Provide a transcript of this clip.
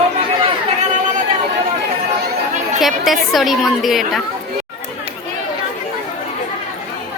খেপতেশ্বরী মন্দির এটা।